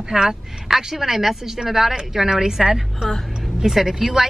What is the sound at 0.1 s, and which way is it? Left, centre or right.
Speech, centre.